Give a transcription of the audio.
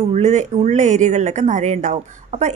ഉള്ള ഏരിയകളിലൊക്കെ നരയുണ്ടാവും. അപ്പോൾ